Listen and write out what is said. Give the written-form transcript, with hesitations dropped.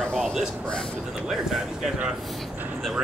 Up all this crap, because in the wintertime, these guys are out in the